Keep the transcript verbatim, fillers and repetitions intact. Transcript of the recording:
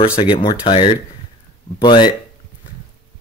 I get more tired, but.